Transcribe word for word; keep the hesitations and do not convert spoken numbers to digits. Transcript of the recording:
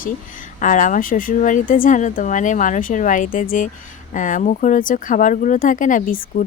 আর আমার শ্বশুরবাড়িতে জানো তো, মানে মানুষের বাড়িতে যে মুখরোচক খাবারগুলো থাকে না, বিস্কুট।